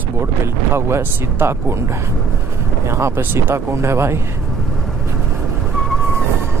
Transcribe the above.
Board पे लिखा हुआ है सीता कुंड, यहाँ पे सीता कुंड है भाई।